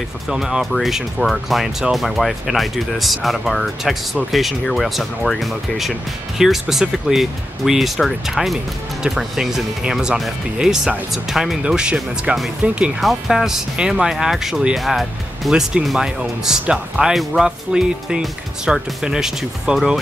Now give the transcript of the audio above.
A fulfillment operation for our clientele. My wife and I do this out of our Texas location here. We also have an Oregon location. Here specifically, we started timing different things in the Amazon FBA side. So timing those shipments got me thinking, how fast am I actually at listing my own stuff? I roughly think start to finish to photo